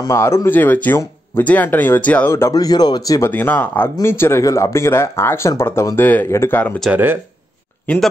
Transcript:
நம்ம அருண் விஜய் வச்சியும் விஜய் ஆண்டனி வச்சு, அதாவது டபுள் ஹீரோ வச்சு பார்த்தீங்கன்னா அக்னி சிறகுகள் அப்படிங்கிற ஆக்ஷன் படத்தை வந்து எடுக்க ஆரம்பித்தார். இந்த